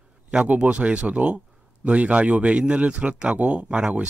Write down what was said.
야고보서에서도 너희가 욥의 인내를 들었다고 말하고 있습니다.